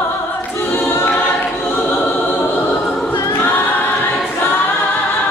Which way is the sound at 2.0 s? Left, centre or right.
Left.